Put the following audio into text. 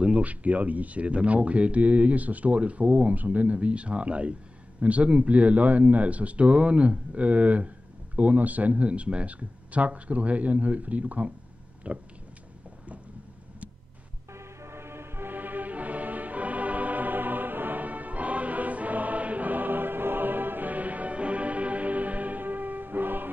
Norske avisredaksjoner. Men okay, det er ikke så stort et forum, som den avis har. Nei. Men sådan bliver løgnen altså stående under sandhedens maske. Tak skal du have, Jan Høeg, fordi du kom. Takk.